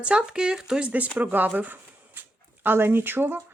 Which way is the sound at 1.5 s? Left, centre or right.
Right.